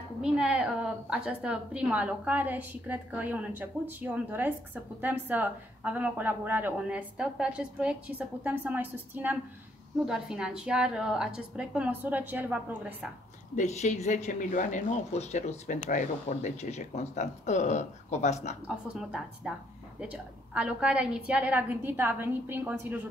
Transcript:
Cu mine această primă alocare și cred că e un început și eu îmi doresc să putem să avem o colaborare onestă pe acest proiect și să putem să mai susținem, nu doar financiar, acest proiect pe măsură ce el va progresa. Deci cei 10 milioane nu au fost ceruți pentru aeroport de CJ Covasna. Au fost mutați, da. Deci alocarea inițială era gândită a veni prin Consiliul